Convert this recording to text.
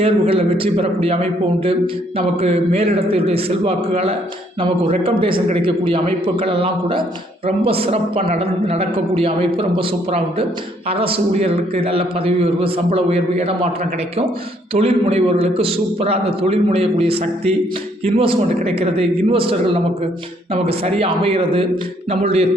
தேர்வுகளில் வெற்றி பெறக்கூடிய அமைப்பு உண்டு. நமக்கு மேலிடத்தினுடைய செல்வாக்குகளை நமக்கு ஒரு ரெக்கமெண்டேஷன் கிடைக்கக்கூடிய அமைப்புகள் எல்லாம் கூட ரொம்ப சிறப்பாக நடக்கக்கூடிய அமைப்பு ரொம்ப சூப்பராக உண்டு. அரசு ஊழியர்களுக்கு நல்ல பதவி உயர்வு, சம்பள உயர்வு, இடமாற்றம் கிடைக்கும். தொழில் முனைவோர்களுக்கு சூப்பராக அந்த தொழில் முனையக்கூடிய சக்தி, இன்வெஸ்ட்மெண்ட் கிடைக்கிறது, இன்வெஸ்டர்கள் நமக்கு சரியாக அமைகிறது. நம்மளுடைய.